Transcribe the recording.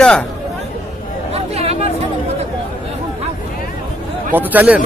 কত চাইলেন?